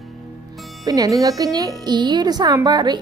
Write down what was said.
പിന്നെ നിങ്ങൾക്ക് ഇനി ഈ ഒരു സാമ്പാർ